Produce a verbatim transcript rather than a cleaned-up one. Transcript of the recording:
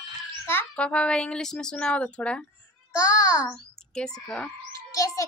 का? क ख ग इंग्लिश में सुनाओ तो थोड़ा। क। कैसे क? कैसे?